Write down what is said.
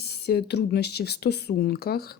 Труднощі в стосунках.